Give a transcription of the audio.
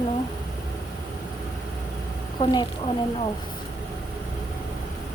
No? Connect on and off.